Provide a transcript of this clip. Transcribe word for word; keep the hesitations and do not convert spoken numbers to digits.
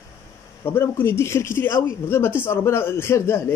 ربنا ممكن يديك خير كتير قوي من غير ما تسأل ربنا الخير ده.